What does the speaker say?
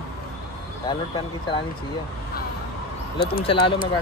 Helmet पहन के चलानी चाहिए। लो तुम चला लो, मैं बैठ।